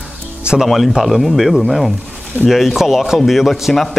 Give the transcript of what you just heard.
Você dá uma limpada no dedo, né? E aí coloca o dedo aqui na